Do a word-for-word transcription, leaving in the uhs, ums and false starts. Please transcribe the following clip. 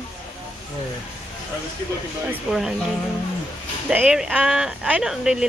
Where? That's four hundred. The area, uh, I don't really.